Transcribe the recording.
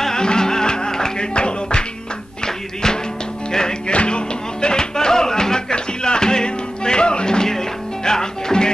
Que yo no te palabra que si la gente quiere, aunque.